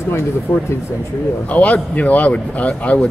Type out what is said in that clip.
Going to the 14th century. Oh, I would.